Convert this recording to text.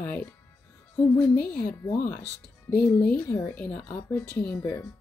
Whom when they had washed, they laid her in an upper chamber.